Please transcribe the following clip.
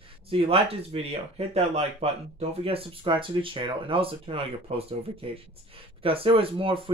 So if you like this video, hit that like button. Don't forget to subscribe to the channel and also turn on your post notifications because there is more free.